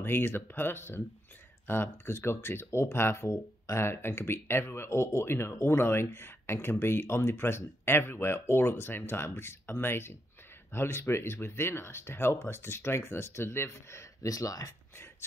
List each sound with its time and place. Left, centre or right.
0.0 s speech: left
14.3 s speech: left